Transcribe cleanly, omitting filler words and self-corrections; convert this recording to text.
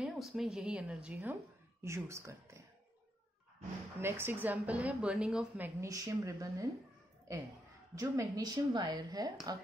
हैं उसमें यही एनर्जी हम यूज करते हैं। नेक्स्ट एग्जाम्पल है burning of magnesium ribbon in air. जो मैग्नीशियम वायर है,